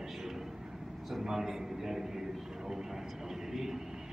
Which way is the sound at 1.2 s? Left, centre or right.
Centre.